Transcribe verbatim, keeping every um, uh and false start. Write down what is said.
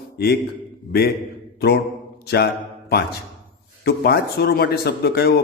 એક, બે, ત્રણ, ચાર, પાંચ. તો પાંચ સ્વરો માટે શબ્દ કયો?